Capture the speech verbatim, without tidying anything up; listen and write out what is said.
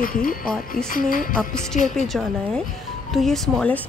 थी और इसमें अप स्टेयर पे जाना है तो ये स्मॉलेस्ट।